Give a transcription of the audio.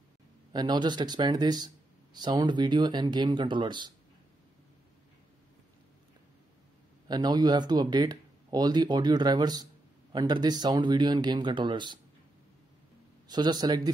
And now just expand this sound, video and game controllers. And now you have to update all the audio drivers under this sound, video and game controllers. So just select the